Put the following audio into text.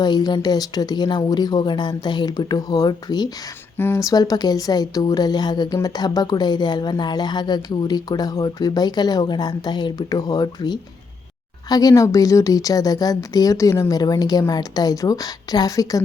5 ಗಂಟೆ ಅಷ್ಟೊತ್ತಿಗೆ ನಾವು ಊರಿಗೆ ಹೋಗೋಣ ಅಂತ ಹೇಳಿಬಿಟ್ಟು ಹೊರಟ್ವಿ. ಸ್ವಲ್ಪ ಕೆಲಸ ಇತ್ತು ಊರಲ್ಲಿ, ಹಾಗಾಗಿ ಮತ್ತು ಹಬ್ಬ ಕೂಡ ಇದೆ ಅಲ್ವಾ ನಾಳೆ, ಹಾಗಾಗಿ ಊರಿಗೆ ಕೂಡ ಹೊರಟ್ವಿ. ಬೈಕಲ್ಲೇ ಹೋಗೋಣ ಅಂತ ಹೇಳಿಬಿಟ್ಟು ಹೊರಟ್ವಿ. ಹಾಗೆ ನಾವು ಬೇಲೂರು ರೀಚ್ ಆದಾಗ ದೇವ್ರದ್ದು ಏನೋ ಮೆರವಣಿಗೆ ಮಾಡ್ತಾಯಿದ್ರು. ಟ್ರಾಫಿಕ್.